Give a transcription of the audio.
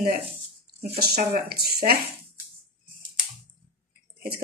نقشر التفاح حيت.